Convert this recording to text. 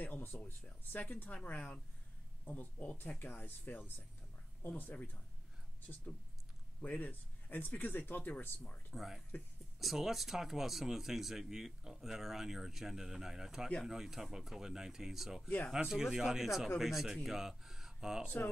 They almost always fail. Second time around, almost all tech guys fail the second time around. Almost every time. It's just the way it is. And it's because they thought they were smart. Right. So let's talk about some of the things that are on your agenda tonight. You talk about COVID-19, so why don't you give the audience a basic